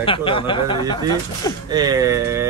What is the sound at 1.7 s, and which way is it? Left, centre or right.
Speech, centre.